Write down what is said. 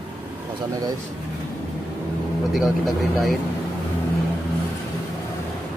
Rasanya guys. Udah tinggal kita gerindain.